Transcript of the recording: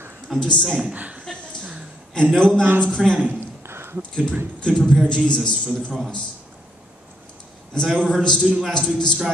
I'm just saying. And no amount of cramming could prepare Jesus for the cross. As I overheard a student last week describe